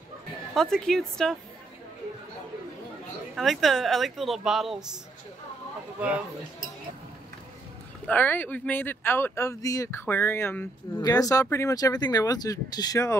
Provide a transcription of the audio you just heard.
Lots of cute stuff. I like the little bottles up above. All right, we've made it out of the aquarium. You guys saw pretty much everything there was to show.